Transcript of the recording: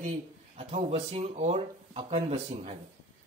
ꯑꯊꯧꯕꯁꯤꯡ or ꯑꯀꯟꯕꯁꯤꯡ ꯍꯥꯏꯕ.